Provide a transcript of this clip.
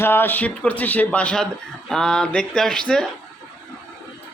Shift করছি, সেই বাসা দেখতে আসছে।